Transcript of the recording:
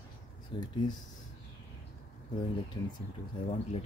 So it is growing like 10 centimeters. I want to let